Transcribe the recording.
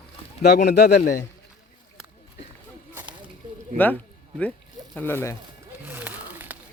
ഇതാ ഗുണം, ഇതല്ലേ? ഇതാ ഇത് അല്ലല്ലേ?